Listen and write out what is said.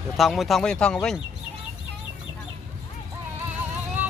ថងមួយថងវិញថងវិញ។